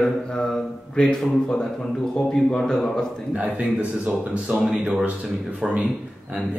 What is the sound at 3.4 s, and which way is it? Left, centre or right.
Speech, right.